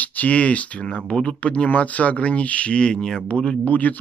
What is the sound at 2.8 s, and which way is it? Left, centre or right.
Speech, left.